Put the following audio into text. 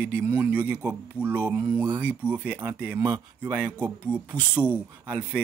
Ede moun, yo gen kòb pou lè w mouri pou yo fè antèman, yo pa gen kòb pou yo pouse w al fè.